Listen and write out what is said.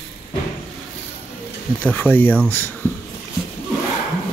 Это фаянс.